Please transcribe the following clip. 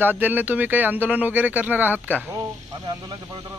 दाद दिल्याने तुम्ही काही आंदोलन वगैरे करणार आहात का? हो, आम्ही आंदोलनाच्या पवित्रा.